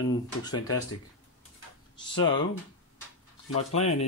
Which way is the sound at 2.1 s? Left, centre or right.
Centre.